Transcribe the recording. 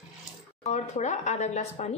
और थोड़ा आधा ग्लास पानी।